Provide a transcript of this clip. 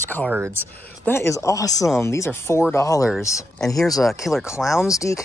Cards. That is awesome. These are $4. And here's a Killer Klowns.